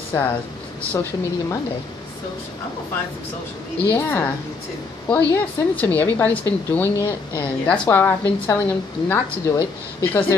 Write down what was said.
Social Media Monday. Social. I'm gonna find some social media. Yeah. To send you too. Well, yeah, send it to me. Everybody's been doing it, and that's why I've been telling them not to do it, because they're